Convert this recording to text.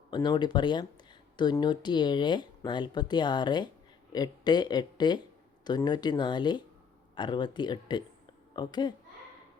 ഒന്നുകൂടി പറയാം, 9746889468. ഓക്കെ.